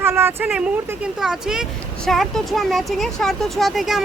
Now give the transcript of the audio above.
ভালো আছেন। এই মুহূর্তে কিন্তু আছি সার্থ ছোঁয়া ম্যাচিংয়ে। সার্থ ছোঁয়া থেকে।